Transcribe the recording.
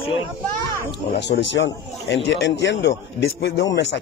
La solución, entiendo, después de un mes.